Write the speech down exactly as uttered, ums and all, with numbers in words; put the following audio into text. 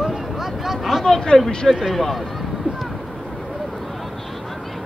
ამოყევი შეტევა.